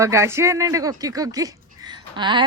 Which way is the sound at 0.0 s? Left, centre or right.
Centre.